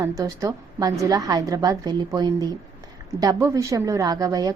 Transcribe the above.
సంతోష్తో మంజుల హైదరాబాద్ వెళ్ళిపోయింది. డబ్బు విషయంలో రాఘవయ్య.